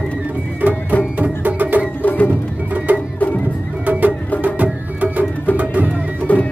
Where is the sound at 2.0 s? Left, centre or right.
Left.